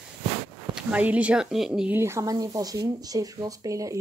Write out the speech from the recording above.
Maar jullie gaan mij in ieder geval zien. Save World spelen.